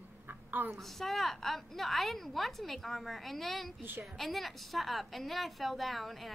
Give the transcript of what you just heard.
Armor. Shut up. No, I didn't want to make armor, and then You shut up. And then shut up. And then I fell down, and